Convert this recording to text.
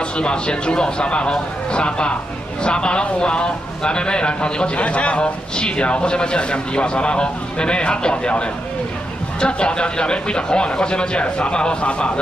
吃吗？咸猪肉300块，300，300拢有啊哦。来妹妹来，头前我一个300块，四条，我啥物食咸猪肉300块，妹妹较大条呢，这大条一粒要几十块啊？我啥物食300块，300。